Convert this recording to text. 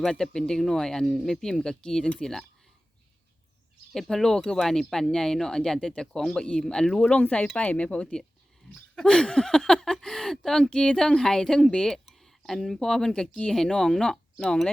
ว่าแต่เป็นเด็กน้อยอันแม่พิมพ์ก็กีจังซี่ล่ะ เฮ็ดพะโล้คือว่านี่ปั่นใหญ่เนาะอันย่านแต่เจ้าของบ่อิ่มอันรู้ลงใส่ไฟแม่พ่ออุทิศ เทิงกีเทิงไห้เทิงเบะอันพ่อเพิ่นก็กีให้น้องเนาะน้อง